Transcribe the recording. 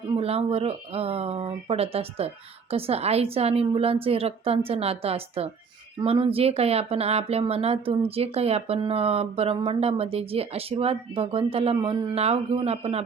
मुलांवर पडत असतं. कसं आईचं आणि मुलांचं हे रक्तांचं नातं असतं. म्हणून जे काही आपण आपल्या मनातून जे काही आपण ब्रह्मांडामध्ये जे आशीर्वाद भगवंताला नाव घेऊन आपण.